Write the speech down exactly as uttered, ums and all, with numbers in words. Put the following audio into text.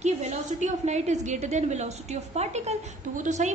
कि velocity of light is greater than velocity of particle, तो वो तो सही।